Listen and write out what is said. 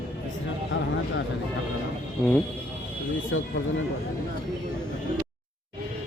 হুম।